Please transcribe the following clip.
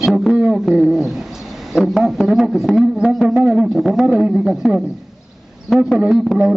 Yo creo que es más, tenemos que seguir dando más la lucha, por más reivindicaciones. No solo ir por la obra.